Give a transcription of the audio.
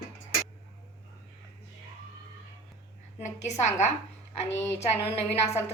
नक्की सांगा. आणि चॅनल नवीन असाल तर.